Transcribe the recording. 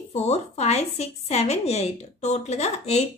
4 5 6 7 8 టోటల్గా 8.